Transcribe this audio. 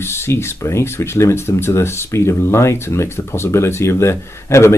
C space, which limits them to the speed of light and makes the possibility of their ever